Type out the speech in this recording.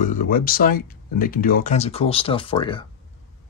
Go to the website and they can do all kinds of cool stuff for you.